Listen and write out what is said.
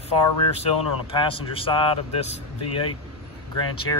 Far rear cylinder on the passenger side of this V8 Grand Cherokee.